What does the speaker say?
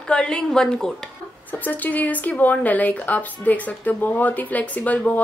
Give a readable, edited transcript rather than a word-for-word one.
Curling one coat. सबसे अच्छी चीज़ इसकी वॉन्ड है, लाइक आप देख सकते हो बहुत ही फ्लेक्सिबल, बहुत।